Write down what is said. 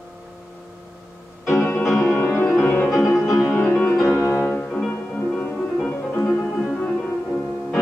(no speech)